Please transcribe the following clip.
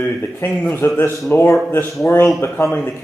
The kingdoms of this world becoming the